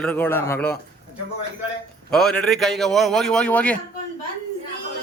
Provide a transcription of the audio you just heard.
ಎಲ್ರಿಗೂ ನನ್ನ ಮಗಳು. ಓ ನಡ್ರಿ ಕೈಗ, ಹೋಗಿ ಹೋಗಿ ಹೋಗಿ. ಕರ್ಕೊಂಡ್ ಬಂದ್ವಿ.